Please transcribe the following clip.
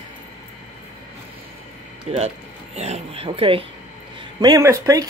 Get out. Yeah, okay. Me and Miss P.